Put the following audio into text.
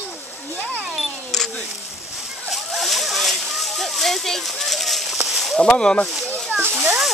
Yay! Look, Lizzie. Come on, Mama. Look.